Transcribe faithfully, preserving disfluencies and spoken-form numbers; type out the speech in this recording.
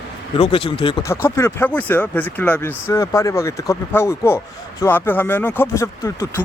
이렇게 지금 돼 있고 다 커피를 팔고 있어요. 배스킨라빈스, 파리바게뜨 커피 팔고 있고 좀 앞에 가면은 커피숍들도 두.